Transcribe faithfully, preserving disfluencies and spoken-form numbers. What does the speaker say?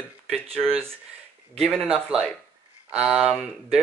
Pictures given enough light. Um, there.